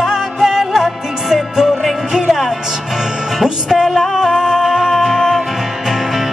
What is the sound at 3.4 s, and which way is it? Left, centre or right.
Music, centre.